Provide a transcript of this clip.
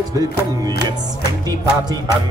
Willkommen, jetzt fängt die Party an.